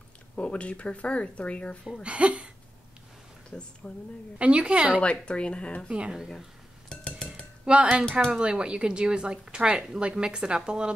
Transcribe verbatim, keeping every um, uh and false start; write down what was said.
What would you prefer, three or four? Just let me know. And you can... So like three and a half. Yeah. There we go. Well, and probably what you could do is like try, like mix it up a little.